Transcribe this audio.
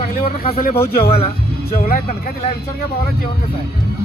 सांगलीवरून खासाले भाऊ जेवायला जेवलाय, तनखा दिलाय. विचार घ्या भावाला, जेवण कसं आहे.